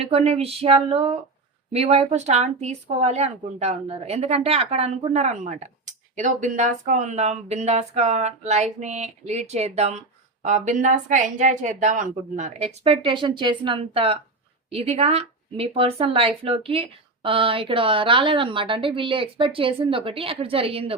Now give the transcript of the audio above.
కొన్ని విషయాల్లో మీ వైపు స్టాండ్ తీసుకోవాలి అనుకుంటా ఉన్నారు. ఎందుకంటే అక్కడ అనుకున్నారనమాట, ఏదో బిందాస్గా ఉందాం, బిందాస్గా లైఫ్ని లీడ్ చేద్దాం, బిందాస్గా ఎంజాయ్ చేద్దాం అనుకుంటున్నారు. ఎక్స్పెక్టేషన్ చేసినంత ఇదిగా మీ పర్సన్ లైఫ్లోకి ఇక్కడ రాలేదన్నమాట. అంటే వీళ్ళు ఎక్స్పెక్ట్ చేసింది ఒకటి, అక్కడ జరిగింది.